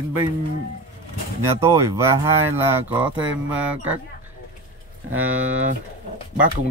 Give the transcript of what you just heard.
Binh nhà tôi, và hai là có thêm các bác cùng.